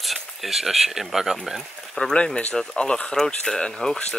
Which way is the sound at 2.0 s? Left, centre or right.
Centre.